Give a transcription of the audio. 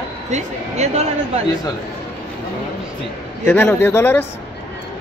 ¿Sí? 10 dólares vale. 10 dólares. Sí. ¿Tienes los 10 dólares?